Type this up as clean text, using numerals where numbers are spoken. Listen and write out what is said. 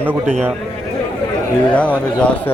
கண்ணுக்குட்டிங்க இதுதாங்க வந்து ஜாஸ்தியாக.